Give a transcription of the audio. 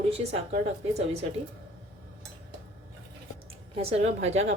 थोडीशी साखर टाकते चवीसाठी. ह्या सर्व भाज्या.